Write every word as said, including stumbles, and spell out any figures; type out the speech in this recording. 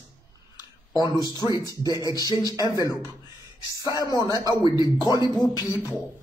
On the street, they exchange envelope. Simon Ekpa with the gullible people.